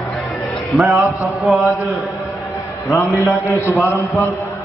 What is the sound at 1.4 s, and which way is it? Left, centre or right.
Chant, centre.